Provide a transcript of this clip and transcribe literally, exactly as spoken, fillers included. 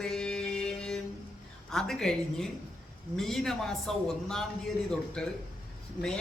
അത് കഴിഞ്ഞ് മീനമാസം ഒന്നാം തീയതി തൊട്ട്.